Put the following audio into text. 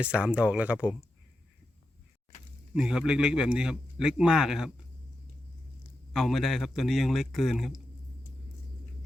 3 ดอกแล้วครับผม นี่ครับเล็กๆแบบนี้ครับ เล็กมากครับ เอาไม่ได้ครับตัวนี้ยังเล็กเกินครับ